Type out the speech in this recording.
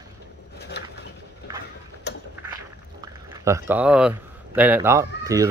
Có đây này đó thì.